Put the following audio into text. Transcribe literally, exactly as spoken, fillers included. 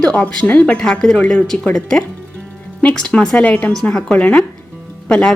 ಇದು optional, but ಹಾಕಿದ್ರೆ ಒಳ್ಳೆ ರುಚಿ ಕೊಡುತ್ತೆ. ನೆಕ್ಸ್ಟ್ ಮಸಾಲೆ ಐಟಮ್ಸ್ನ ಹಾಕ್ಕೊಳ್ಳೋಣ. ಪಲಾವ್.